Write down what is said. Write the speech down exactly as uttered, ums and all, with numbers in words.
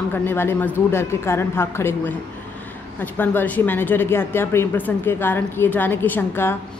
करने वाले मजदूर डर के कारण भाग खड़े हुए हैं। पचपन वर्षीय मैनेजर की हत्या प्रेम प्रसंग के कारण किए जाने की शंका।